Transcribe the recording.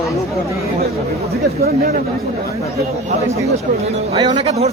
জিজ্ঞেস করেন, ভাই ওনাকে ধর।